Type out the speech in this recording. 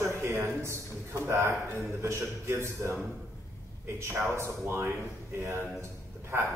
Their hands, and they come back, and the bishop gives them a chalice of wine and the paten.